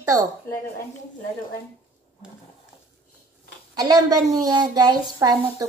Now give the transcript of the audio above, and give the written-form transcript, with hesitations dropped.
Ito. Laruan, laruan. Alam ba niya guys paano to